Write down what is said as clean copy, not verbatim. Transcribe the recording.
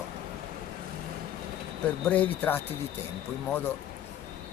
Per brevi tratti di tempo, in modo